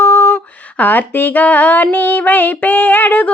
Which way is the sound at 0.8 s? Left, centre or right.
Left.